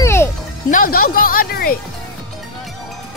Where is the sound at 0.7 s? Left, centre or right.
Left.